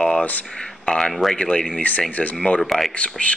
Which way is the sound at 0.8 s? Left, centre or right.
Left.